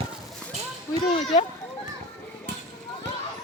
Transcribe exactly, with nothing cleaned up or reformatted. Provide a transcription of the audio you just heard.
Buyurun hocam.